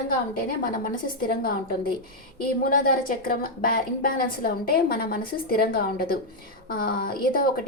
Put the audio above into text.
ఉంటేనే మన మనసు స్థిరంగా ఉంటుంది. ఈ మూలాధార చక్రం ఇంబ్యాలెన్స్లో ఉంటే మన మనసు స్థిరంగా ఉండదు. ఏదో ఒకటి.